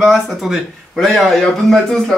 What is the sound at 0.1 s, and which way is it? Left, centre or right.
Speech, centre.